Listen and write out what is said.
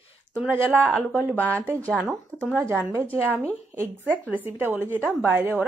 তোমরা যারা আলু কাবলি বানাতে জানো তো তোমরা জানবে যে আমি এক্স্যাক্ট রেসিপিটা বলেছি, এটা বাইরে ওরা।